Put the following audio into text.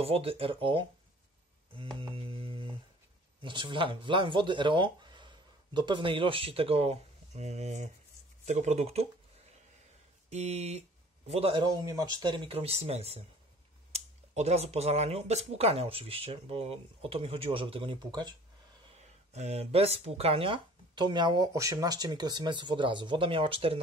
Wody RO, znaczy wlałem wody RO do pewnej ilości tego produktu i woda RO u mnie ma 4 mikrosiemensy. Od razu po zalaniu, bez płukania oczywiście, bo o to mi chodziło, żeby tego nie płukać. Bez płukania to miało 18 mikrosiemensów od razu. Woda miała 4.